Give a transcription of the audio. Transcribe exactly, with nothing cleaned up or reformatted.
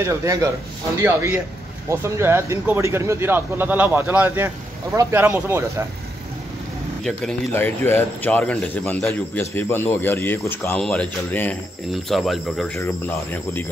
चलते हैं घर, आंधी आ गई है। मौसम जो है, दिन को बड़ी गर्मी होती है, रात को अल्लाह ताला हवा चला देते हैं और बड़ा प्यारा मौसम हो जाता है। चेक करें जी, लाइट जो है चार घंटे से बंद है, U P S फिर बंद हो गया और ये कुछ काम हमारे चल रहे हैं। इन सब आज बर्गर शर्गर बना रहे हैं खुद ही।